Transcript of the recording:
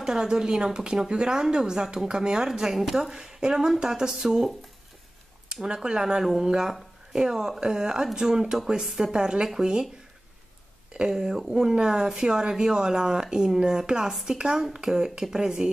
La dollina un pochino più grande, ho usato un cameo argento e l'ho montata su una collana lunga e ho aggiunto queste perle qui, un fiore viola in plastica che presi